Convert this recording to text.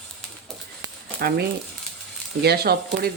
আমি gas off করে।